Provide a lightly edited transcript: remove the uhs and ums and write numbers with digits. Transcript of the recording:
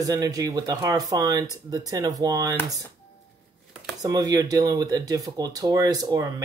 Energy with the Hierophant, the Ten of Wands. Some of you are dealing with a difficult Taurus or a